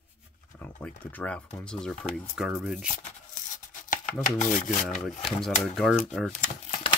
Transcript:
I don't like the draft ones; those are pretty garbage. Nothing really good out of it comes out of